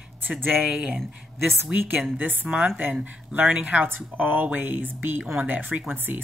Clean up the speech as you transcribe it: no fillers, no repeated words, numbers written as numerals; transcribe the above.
today and this week and this month, and learning how to always be on that frequency.